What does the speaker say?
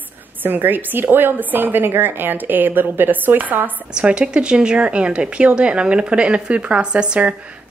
Some grapeseed oil, the same vinegar, and a little bit of soy sauce. So I took the ginger and I peeled it, and I'm gonna put it in a food processor.